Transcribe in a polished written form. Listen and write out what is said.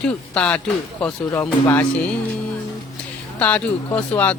သာဓု ခေါ်ဆိုတော်မူပါရှင်။ သာဓုခေါ်ဆိုအပ်